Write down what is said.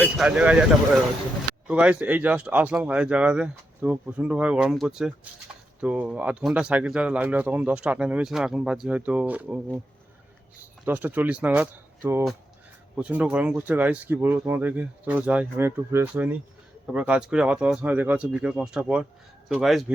কাজ জায়গায় যায়, তারপরে হচ্ছে। তো গাইস, এই জাস্ট আসলাম কাজের জায়গাতে। তো প্রচণ্ডভাবে গরম করছে। তো আধ ঘন্টা সাইকেল চালাতে লাগলো। তখন 10টা 8টায় নেমেছিলাম, এখন বাজছে হয়তো 10টা 40 নাগাদ। তো প্রচণ্ড গরম করছে গাইস, কী বলবো তোমাদেরকে। তো যাই, আমি একটু ফ্রেশ হয়ে নিই, তারপর কাজ করি। আবার তোমার সঙ্গে দেখা হচ্ছে বিকেল 5টার পর। তো গাইস।